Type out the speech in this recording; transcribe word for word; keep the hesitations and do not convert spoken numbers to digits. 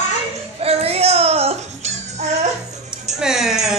For real. Uh, Man.